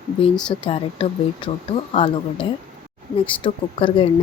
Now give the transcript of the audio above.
Beans, carrot, beetroot, ಆಲೂಗಡ್ಡೆ. Next ಕುಕ್ಕರ್ಗೆ ಎಣ್ಣೆ.